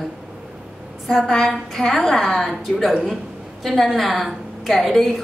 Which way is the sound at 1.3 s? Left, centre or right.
Centre.